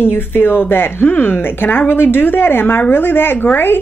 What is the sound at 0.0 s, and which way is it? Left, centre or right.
A woman's voice, left.